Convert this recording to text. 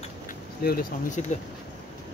Slowly, Swami, sit.